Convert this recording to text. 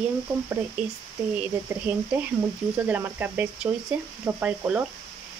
También compré este detergente multiuso de la marca Best Choice, ropa de color.